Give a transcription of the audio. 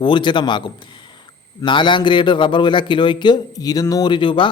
ഊർജിതമാകും. നാലാം grade rubber വില കിലോയ്ക്ക് 200 രൂപ.